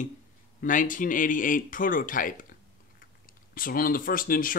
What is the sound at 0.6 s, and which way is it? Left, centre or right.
Speech, left.